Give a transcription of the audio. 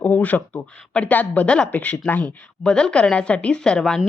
होऊ शकतो, पण त्यात बदल अपेक्षित नाही. बदल करण्यासाठी सर्वांनी.